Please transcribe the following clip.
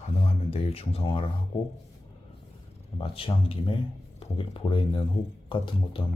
가능하면 내일 중성화를 하고 마취한 김에 볼에 있는 혹 같은 것도 한번.